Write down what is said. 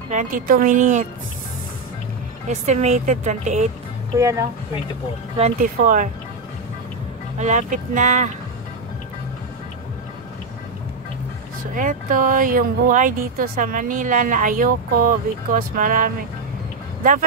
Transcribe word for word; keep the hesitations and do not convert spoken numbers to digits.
twenty-two minutes. Estimated twenty-eight. Kuya, no? twenty-four. twenty-four. Malapit na. So, eto yung buhay dito sa Manila na ayoko because marami. Dapat